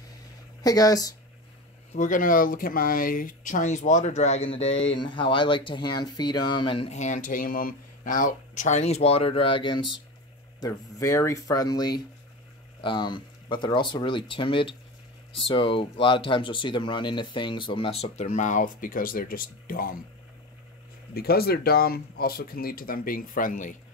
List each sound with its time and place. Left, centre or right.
0.6 s speech: centre
2.0 s speech: left
21.1 s speech: left